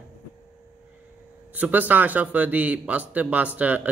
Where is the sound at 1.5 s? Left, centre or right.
Right.